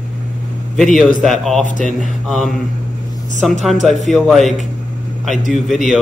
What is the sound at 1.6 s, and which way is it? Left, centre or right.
Speech, left.